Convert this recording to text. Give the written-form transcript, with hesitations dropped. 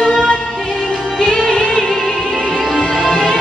At dinggin.